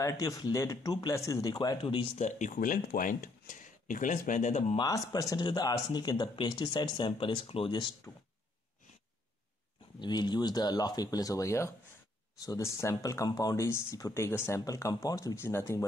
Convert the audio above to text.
Of lead 2 plus is required to reach the equivalence point, then the mass percentage of the arsenic in the pesticide sample is closest to. We will use the law of equivalence over here. So this sample compound is, if you take the sample compound, which is nothing but